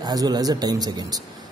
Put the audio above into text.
As well as the time seconds.